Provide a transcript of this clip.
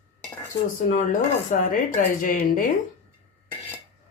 చూస్తున్న వాళ్ళు ఒకసారి ట్రై చేయండి.